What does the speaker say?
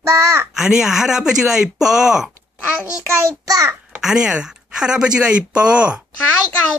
아니야, 할아버지가 이뻐. 다리가 이뻐. 아니야, 할아버지가 이뻐. 다리가.